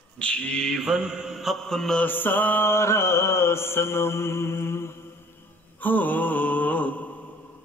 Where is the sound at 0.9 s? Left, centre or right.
Centre.